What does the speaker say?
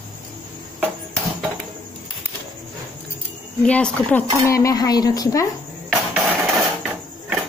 ଗ୍ୟାସକୁ ପ୍ରଥମେ ଆମେ ହାଇ ରଖିବା।